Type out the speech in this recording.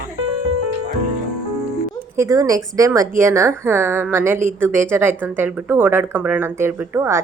ಇದು next day ಮಧ್ಯಾಹ್ನ ಮನೇಲಿ ಇದ್ದು ಬೇಜಾರಾಯಿತು ಅಂತ ಹೇಳ್ಬಿಟ್ಟು ಓಡಾಡ್ಕೊಂಬರೋಣ ಅಂತ ಹೇಳ್ಬಿಟ್ಟು.